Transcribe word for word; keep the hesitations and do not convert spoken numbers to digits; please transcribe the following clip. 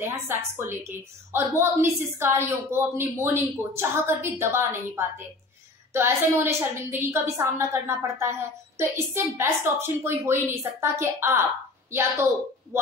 हैं सेक्स को लेके, और वो अपनी सिसकारियों को, अपनी मोनिंग को चाह कर भी दबा नहीं पाते। तो ऐसे में उन्हें शर्मिंदगी का भी सामना करना पड़ता है। तो इससे बेस्ट ऑप्शन कोई हो ही नहीं सकता कि आप या तो।